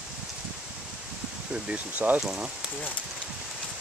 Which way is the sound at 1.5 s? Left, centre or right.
Centre.